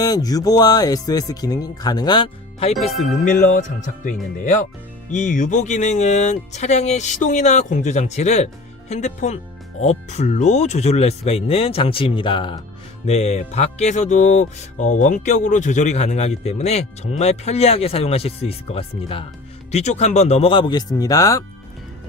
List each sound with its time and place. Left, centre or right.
0.0 s speech: centre